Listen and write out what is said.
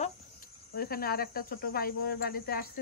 ওইখানে আর একটা ছোট ভাই বোনের বাড়িতে আসছি।